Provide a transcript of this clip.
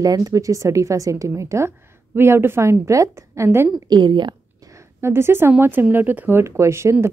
Length, which is 35 centimeter. We have to find breadth and then area. Now this is somewhat similar to third question. The